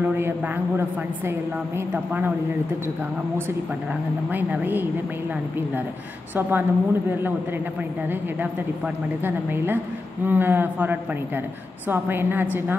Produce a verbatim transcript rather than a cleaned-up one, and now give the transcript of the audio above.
நம்மளுடைய பேங்கோட ஃபண்ட்ஸை எல்லாமே தப்பான வழியில் எடுத்துகிட்டு இருக்காங்க, மோசடி பண்ணுறாங்க, இந்த மாதிரி நிறைய இதை மெயிலில் அனுப்பியிருந்தார். ஸோ அப்போ அந்த மூணு பேரில் ஒருத்தர் என்ன பண்ணிட்டார், head of the டிபார்ட்மெண்ட்டுக்கு அந்த மெயிலை ஃபார்வர்ட் பண்ணிட்டார். ஸோ அப்போ என்ன ஆச்சுன்னா,